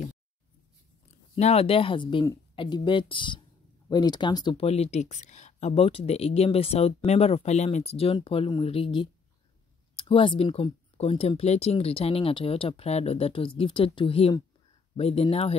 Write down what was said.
Now, there has been a debate when it comes to politics about the Igembe South Member of Parliament John Paul Mwirigi, who has been contemplating returning a Toyota Prado that was gifted to him by the now